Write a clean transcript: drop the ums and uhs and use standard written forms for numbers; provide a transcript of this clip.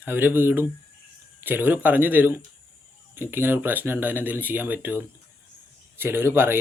അവരെ വീടും ചിലർ പറഞ്ഞു തരും, എനിക്കിങ്ങനെ ഒരു പ്രശ്നമുണ്ട്, അതിനെന്തെങ്കിലും ചെയ്യാൻ പറ്റുമോ. ചിലർ.